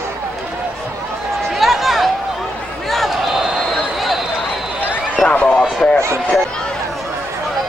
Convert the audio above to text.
Tomahawks pass and 10.